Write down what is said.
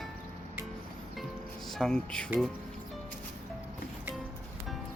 상추.